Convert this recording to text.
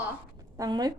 ตังค์ไม่